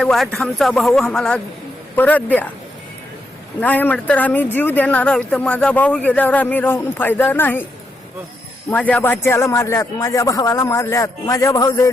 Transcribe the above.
वाट आमचा भाऊ आम्हाला परत द्या, नाही म्हटलं तर आम्ही जीव देणार आहोत. तर माझा भाऊ गेल्यावर आम्ही राहून फायदा नाही. माझ्या भाच्याला मारल्यात, माझ्या भावाला मारल्यात, माझ्या भाऊ.